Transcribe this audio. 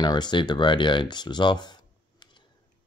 When I received the radio, this was off.